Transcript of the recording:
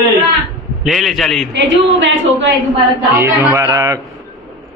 ले ले, चल ईद। तेजू, मेरा छोकरा ईद मुबारक। ईद मुबारक।